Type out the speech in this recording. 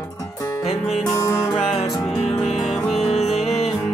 And renew a right spirit within.